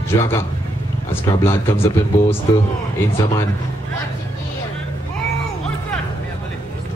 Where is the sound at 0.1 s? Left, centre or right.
Centre.